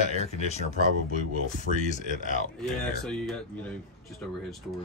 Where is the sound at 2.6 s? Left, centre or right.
Centre.